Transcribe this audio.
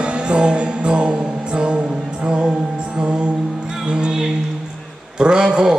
No, no, no, no, no, no. Bravo.